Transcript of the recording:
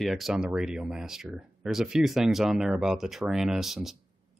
on the Radiomaster. There's a few things on there about the Taranis and